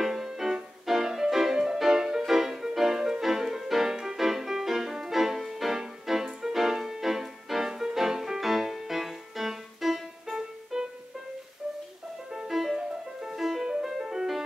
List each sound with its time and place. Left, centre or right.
0.0 s music: centre
5.8 s music: centre
10.7 s music: right
12.4 s music: centre